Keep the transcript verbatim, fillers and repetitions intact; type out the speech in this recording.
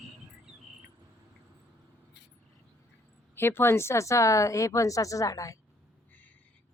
हे फणसाचं हे फणसाचं झाड आहे.